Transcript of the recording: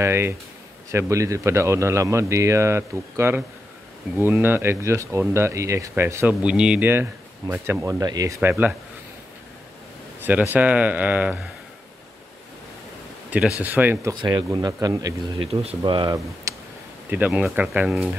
Saya beli daripada owner lama, dia tukar guna exhaust Honda EX5. So bunyi dia macam Honda EX5 lah. Saya rasa tidak sesuai untuk saya gunakan exhaust itu sebab tidak mengekalkan.